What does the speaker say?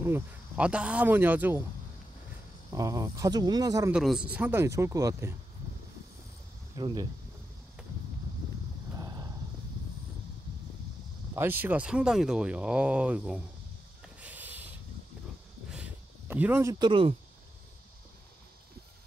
그런 거 아담하니 아주 가족 없는 사람들은 상당히 좋을 것 같아. 이런데 날씨가 상당히 더워요. 아이고, 이런 집들은.